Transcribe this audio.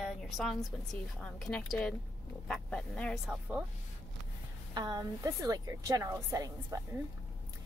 And your songs once you've connected. Little back button there is helpful. This is like your general settings button.